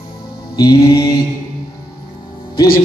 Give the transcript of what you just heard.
И песня.